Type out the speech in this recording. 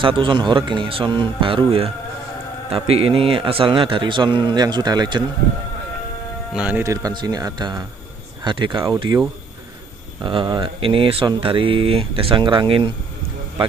Satu sound horeg ini, sound baru ya. Tapi ini asalnya dari sound yang sudah legend. Nah, ini di depan sini ada HDK Audio. Ini sound dari Desa Ngrangin, Pak.